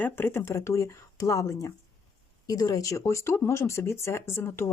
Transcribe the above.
При температурі плавлення. І, до речі, ось тут можемо собі це занотувати.